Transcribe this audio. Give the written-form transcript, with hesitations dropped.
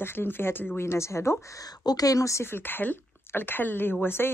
داخلين فيها هاد اللوينات هادو. وكاين aussi في الكحل، الكحل اللي هو.